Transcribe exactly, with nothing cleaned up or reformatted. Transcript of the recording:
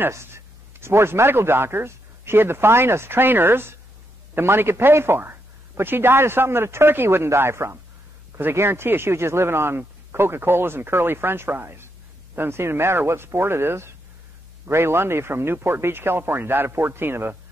Sports medical doctors. She had the finest trainers the money could pay for. But she died of something that a turkey wouldn't die from. Because I guarantee you she was just living on Coca-Colas and curly French fries. Doesn't seem to matter what sport it is. Gray Lundy from Newport Beach, California, died at fourteen of a